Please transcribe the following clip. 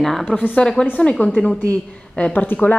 Professore, quali sono i contenuti particolari?